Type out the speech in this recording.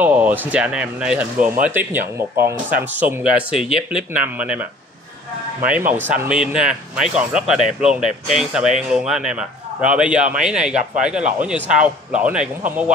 Ồ, xin chào anh em, hôm nay Thịnh vừa mới tiếp nhận một con Samsung Galaxy Z Flip 5 anh em ạ. Máy màu xanh min ha, máy còn rất là đẹp luôn, đẹp ken xà beng luôn á anh em ạ. Rồi bây giờ máy này gặp phải cái lỗi như sau, lỗi này cũng không có.